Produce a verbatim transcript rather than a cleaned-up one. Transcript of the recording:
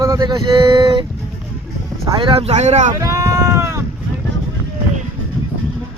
ते कसे? साईराम साईराम.